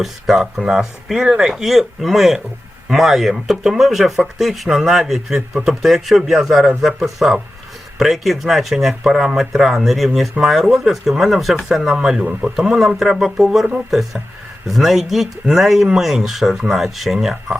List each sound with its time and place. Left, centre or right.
0.0 s speech: centre
12.2 s speech: centre
12.5 s speech: centre